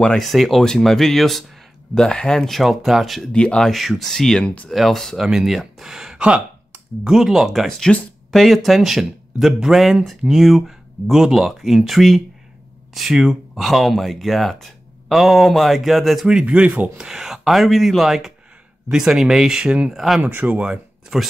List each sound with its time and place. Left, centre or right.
0.2 s speech: centre
2.0 s speech: centre
2.5 s speech: centre
3.3 s speech: centre
3.6 s speech: centre
6.1 s speech: centre
7.1 s speech: centre
7.9 s speech: centre
8.3 s speech: centre
16.3 s speech: centre
16.9 s speech: centre
19.9 s speech: centre
20.2 s speech: right
20.5 s speech: right